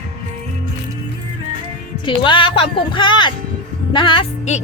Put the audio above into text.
ถือว่าความคุ้มค่า นะคะอีก